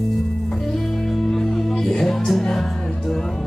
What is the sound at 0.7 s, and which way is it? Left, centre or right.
Music, centre.